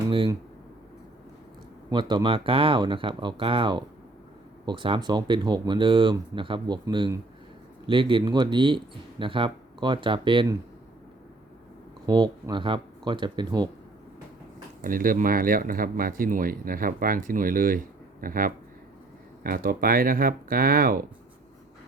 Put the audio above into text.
1งวดต่อมา 9 นะครับ เอา 9 บวก 3 2 เป็น 6 เหมือนเดิมนะครับ บวก 1 เลขเด่นงวดนี้นะครับ ก็จะเป็น 6 นะครับ ก็จะเป็น 6 อันนี้เริ่มมาแล้วนะครับ มาที่หน่วยนะครับว่างที่หน่วยเลยนะครับต่อไปนะครับ 9